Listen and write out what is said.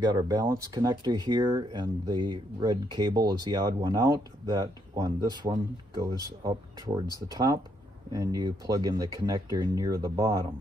Got our balance connector here, and the red cable is the odd one out. That one, this one goes up towards the top, and you plug in the connector near the bottom.